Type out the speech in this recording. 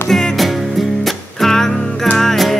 て考え。